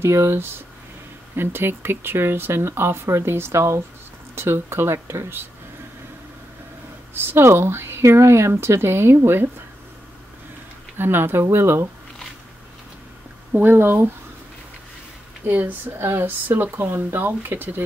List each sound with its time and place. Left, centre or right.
0.0 s speech: right
4.4 s speech: right
7.2 s speech: right
11.0 s speech: right
13.6 s speech: right
15.4 s speech: right